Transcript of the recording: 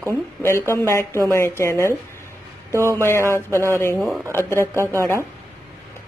Welcome back to my channel. तो मैं आज बना रही हूँ अदरक का काढ़ा।